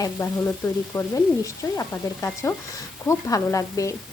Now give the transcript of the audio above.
একবার হলো তৈরি করবেন, নিশ্চয়ই আপনাদের কাছেও খুব ভালো লাগবে।